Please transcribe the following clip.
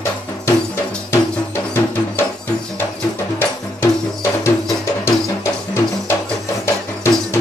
(no speech)